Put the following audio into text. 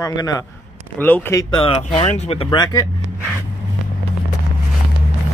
I'm gonna locate the horns with the bracket.